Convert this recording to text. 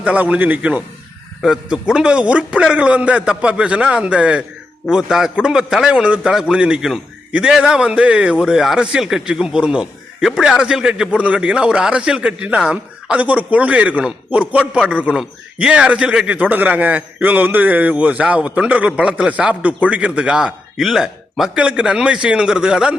தலை குனிஞ்சு நிற்கணும். குடும்ப உறுப்பினர்கள் வந்து தப்பா பேசுனா அந்த குடும்ப தலைவன் வந்து தலை குனிஞ்சு நிற்கணும். இதே தான் வந்து ஒரு அரசியல் கட்சிக்கும் பொருந்தும். எப்படி அரசியல் கட்சி பொருந்தும் கேட்டீங்கன்னா, ஒரு அரசியல் கட்சினா அதுக்கு ஒரு கொள்கை இருக்கணும், ஒரு கோட்பாடு இருக்கணும். ஏன் அரசியல் கட்சி தொடங்குறாங்க? இவங்க வந்து தொண்டர்கள் பலத்தில் சாப்பிட்டு கொழிக்கிறதுக்கா? இல்லை, மக்களுக்கு நன்மை செய்யணுங்கிறதுக்காக தான்.